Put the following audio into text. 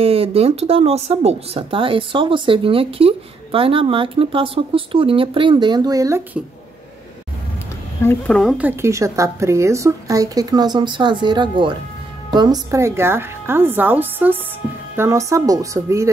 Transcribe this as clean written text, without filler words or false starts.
Dentro da nossa bolsa, tá? É só você vir aqui, vai na máquina e passa uma costurinha prendendo ele aqui. Aí pronto, aqui já tá preso. Aí, o que que nós vamos fazer agora? Vamos pregar as alças da nossa bolsa. Vira.